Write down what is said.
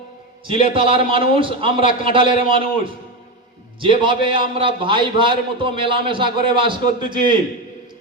চিলেতলার মানুষ, আমরা কাঁঠালের মানুষ, যেভাবে আমরা ভাই ভাইয়ের মতো মেলামেশা করে বাস করতেছি।